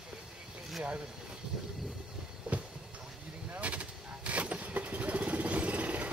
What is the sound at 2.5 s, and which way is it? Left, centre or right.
Train, right.